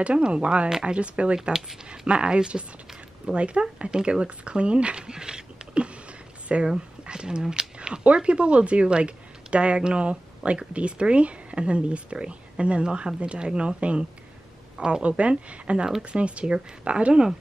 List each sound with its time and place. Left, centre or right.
0.0 s speech: right